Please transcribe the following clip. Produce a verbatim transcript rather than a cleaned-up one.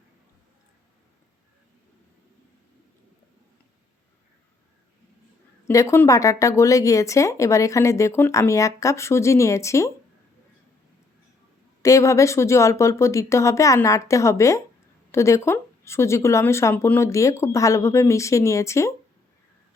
দেখুন বাটারটা গলে গিয়েছে। এবার এখানে দেখুন আমি এক কাপ সুজি নিয়েছি। তো এইভাবে সুজি অল্প অল্প দিতে হবে আর নাড়তে হবে। তো দেখুন সুজিগুলো আমি সম্পূর্ণ দিয়ে খুব ভালোভাবে মিশিয়ে নিয়েছি।